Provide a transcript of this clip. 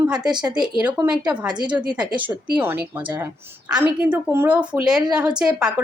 ভাতের সাথে এরকম একটা ভাজি যদি থাকে সত্যিই অনেক মজা হয়। আমি কিন্তু কুমড়ো ফুলের হচ্ছে পাকোড়া।